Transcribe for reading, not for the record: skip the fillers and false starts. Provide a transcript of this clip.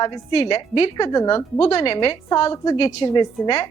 Tedavisiyle bir kadının bu dönemi sağlıklı geçirmesine